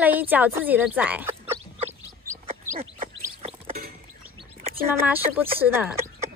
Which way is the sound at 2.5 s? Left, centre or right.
Right.